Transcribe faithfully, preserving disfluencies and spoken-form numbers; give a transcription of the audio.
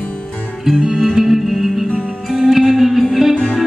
(no speech)